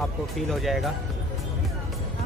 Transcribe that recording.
आपको फील हो जाएगा।